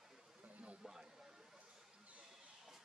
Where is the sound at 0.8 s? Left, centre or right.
Centre.